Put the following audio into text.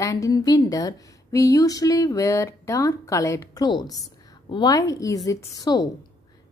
And in winter, we usually wear dark colored clothes. Why is it so?